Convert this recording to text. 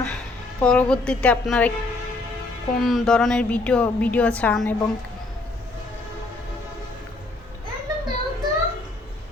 পরবর্তীতে আপনারা কোন ধরনের ভিডিও চান এবং।